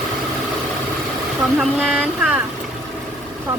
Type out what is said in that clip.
พร้อมทำงานค่ะ พร้อม